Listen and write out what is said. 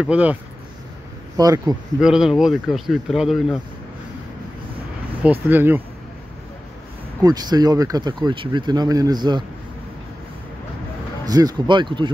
Pripada parku Beograda na vodi, kao što vidite, radovi na postavljanju kućica i objekata koji će biti namenjeni za zimsku bajku. Tu ćemo